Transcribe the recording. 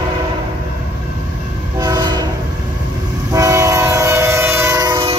(no speech)